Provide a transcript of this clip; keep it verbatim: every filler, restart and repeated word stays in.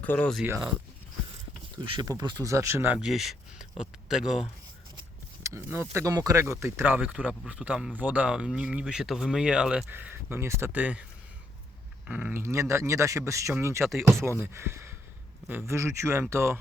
Korozji, a tu już się po prostu zaczyna gdzieś od tego, no od tego mokrego, tej trawy, która po prostu tam woda, niby się to wymyje, ale no niestety nie da, nie da się bez ściągnięcia tej osłony. Wyrzuciłem to.